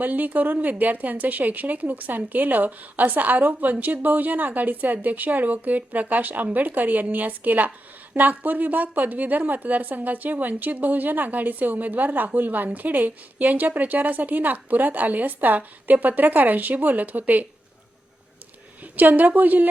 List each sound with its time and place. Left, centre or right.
0.0 s speech: right
18.8 s a woman's voice: right